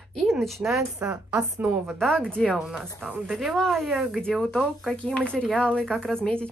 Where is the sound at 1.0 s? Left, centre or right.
Right.